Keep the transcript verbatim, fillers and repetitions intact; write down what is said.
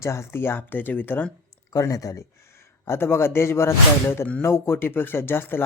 हस्ते या हप्त्याचे वितरण करण्यात आले. आता बघा, देशभरात पाहिलं तर नऊ कोटीपेक्षा जास्त.